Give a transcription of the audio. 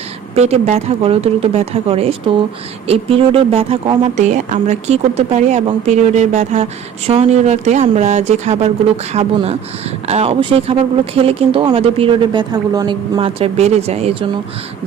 পেটে ব্যথা করে, অতিরিক্ত ব্যথা করে। তো এই পিরিয়ডের ব্যথা কমাতে আমরা কি করতে পারি এবং পিরিয়ডের ব্যথা সহনীয় রাখতে আমরা যে খাবারগুলো খাবো না, অবশ্যই এই খাবারগুলো খেলে কিন্তু আমাদের পিরিয়ডের ব্যথাগুলো অনেক মাত্রায় বেড়ে যায়। এজন্য।